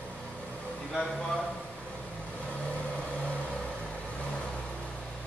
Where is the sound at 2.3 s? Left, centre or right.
Left.